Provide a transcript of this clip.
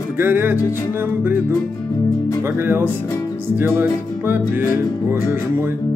В горячечном бреду поклялся сделать папе, боже ж мой.